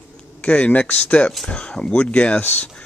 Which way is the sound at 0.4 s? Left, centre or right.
Left.